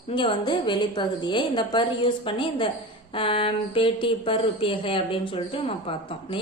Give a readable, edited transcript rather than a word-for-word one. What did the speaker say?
இங்கே வந்து வெளிப்பகுதியை இந்த பர் யூஸ் பண்ணி இந்த பேட்டி பர் ருப்பியகை அப்படின்னு சொல்லிட்டு நம்ம பார்த்தோம்.